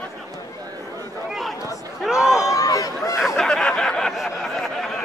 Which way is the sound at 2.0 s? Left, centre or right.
Centre.